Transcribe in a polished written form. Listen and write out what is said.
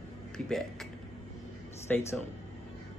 Be back. Stay tuned.